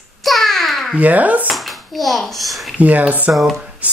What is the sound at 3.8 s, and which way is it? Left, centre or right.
Music, right.